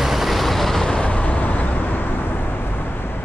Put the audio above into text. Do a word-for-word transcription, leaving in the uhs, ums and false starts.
(no speech)